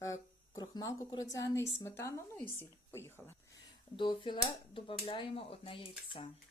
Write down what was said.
крохмал кукурудзяний, сметану, ну і сіль. Поїхали. До філе додаємо одне яйце.